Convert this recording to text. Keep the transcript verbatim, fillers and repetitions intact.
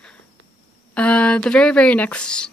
Uh, the very, very next